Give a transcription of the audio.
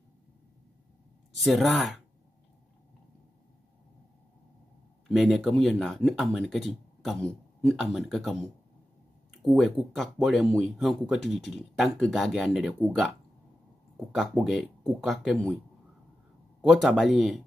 C'est rare. Mais ne kamu yana ni aman kati kamu ni aman ka kamu. Kuwe ku kakpore mui han ku ka tiri tiri tant que gage anere ku ga ku kakpoge ku kake mui. Ko tabali.